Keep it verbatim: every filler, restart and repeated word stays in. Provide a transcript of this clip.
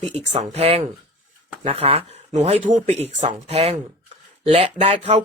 ไปอีกสองแท่ง นะคะ หนูให้ธูปไปอีกสองแท่ง และได้เข้า